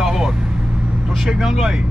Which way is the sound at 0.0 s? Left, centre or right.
Centre.